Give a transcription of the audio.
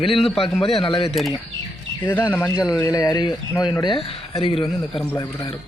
வெளியிலேருந்து பார்க்கும்போதே அது நல்லாவே தெரியும். இதுதான் இந்த மஞ்சள் இலை நோயினுடைய அறிகுறி வந்து இந்த கரும்புல இப்படி தான் இருக்கும்.